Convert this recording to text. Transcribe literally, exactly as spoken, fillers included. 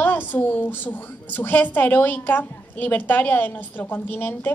Toda su, su, su gesta heroica, libertaria de nuestro continente.